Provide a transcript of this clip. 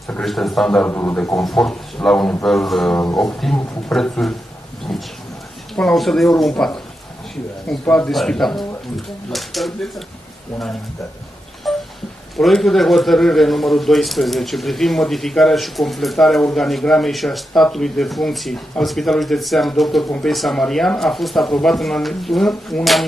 Să creștem standardul de confort la un nivel optim, cu prețuri mici. Până la 100 de euro un pat. Un pat de spital. Unanimitate. Proiectul de hotărâre numărul 12 privind modificarea și completarea organigramei și a statului de funcții al Spitalului Județean Dr. Pompei Samarian a fost aprobat în unanimitate.